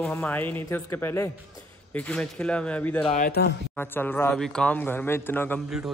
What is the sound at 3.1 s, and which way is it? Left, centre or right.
Speech, left.